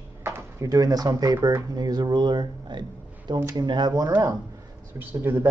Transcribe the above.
If you're doing this on paper, use a ruler. I don't seem to have one around. So just to do the